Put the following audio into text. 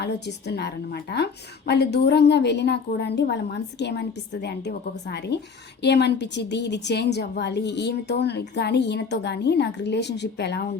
ఆలోచిస్తున్నారనమాట. వాళ్ళు దూరంగా వెళ్ళినా కూడా అండి వాళ్ళ మనసుకి ఏమనిపిస్తుంది అంటే ఒక్కొక్కసారి ఏమనిపించింది, ఇది చేంజ్ అవ్వాలి, ఈమెతో కానీ ఈయనతో కానీ నాకు రిలేషన్షిప్ ఎలా